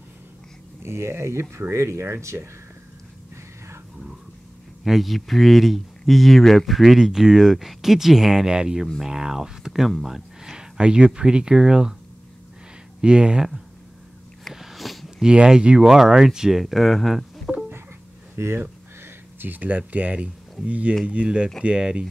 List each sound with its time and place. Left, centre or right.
0.8 s speech: right
4.8 s speech: centre
13.0 s speech: centre
14.5 s a sound: centre
15.2 s speech: centre
18.3 s speech: right
18.6 s a sound: right
19.9 s speech: right